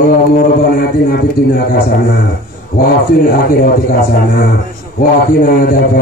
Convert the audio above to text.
Allahumma rabbana atina fid dunya hasanah wa fil akhirati hasanah wa qina.